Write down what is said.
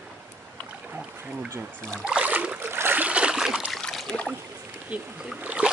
What kind of jumps on?